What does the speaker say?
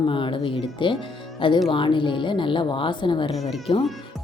அளவு எடுத்து அது வானிலையில் நல்லா வாசனை வர்ற வரைக்கும்.